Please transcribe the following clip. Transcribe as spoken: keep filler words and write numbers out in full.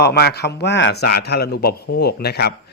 ต่อมาคำว่าสาธารณูปโภคนะครับ